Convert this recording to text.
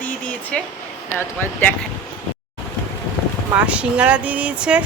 দিয়ে দিয়েছে, তোমার দেখা। মা সিঙ্গারা দিয়ে দিয়েছে।